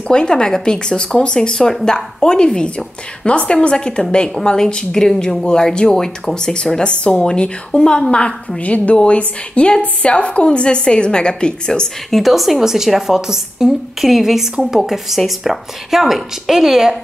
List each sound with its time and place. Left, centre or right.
0.1 s a woman's voice: centre
8.5 s a woman's voice: left
12.1 s a woman's voice: centre